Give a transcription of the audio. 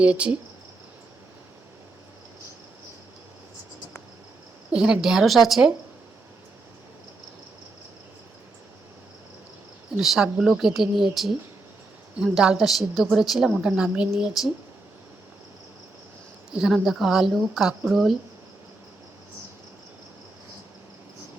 দিয়েছি। এখানে ঢ্যাঁড়স আছে, এখানে শাকগুলো কেটে নিয়েছি। এখানে ডালটা সিদ্ধ করেছিলাম, ওটা নামিয়ে নিয়েছি। এখানে দেখো আলু, কাঁকরোল।